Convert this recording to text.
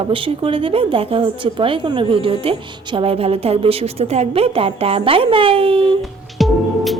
অবশ্যই করে দেবে। দেখা হচ্ছে পরে কোনো ভিডিওতে। সবাই ভালো থাকবে, সুস্থ থাকবে। Tata, bye bye.